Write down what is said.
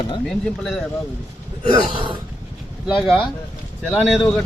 మేము చింపలేదా బాబు ఇది? ఇట్లాగా చలాన్ ఏదో ఒకటి.